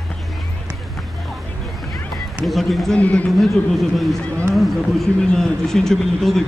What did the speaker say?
Po zakończeniu tego meczu, proszę Państwa, zaprosimy na 10-minutowy